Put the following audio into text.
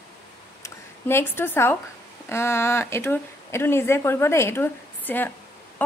নেক্সটটো চাওক, এইটো নিজে কৰিব দেই। এইটো।